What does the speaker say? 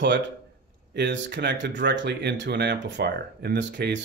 Is connected directly into an amplifier. In this case,